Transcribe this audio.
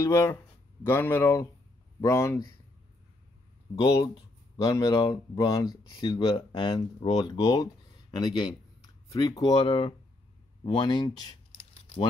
Silver, gunmetal, bronze, gold, gunmetal, bronze, silver, and rose gold. And again, 3/4, 1 inch, 1.